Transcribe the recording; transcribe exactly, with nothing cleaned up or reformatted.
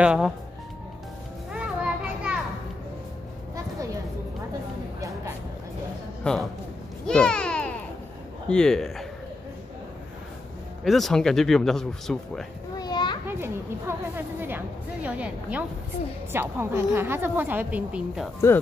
啊。妈妈，我来拍照。那这个也很舒服，它这是凉感的，而且。嗯，耶。耶。哎，这床感觉比我们家舒舒服哎。对呀。看姐，你你碰看看，这是凉，这是有点，你用脚碰看看，它这碰起来会冰冰的。真的。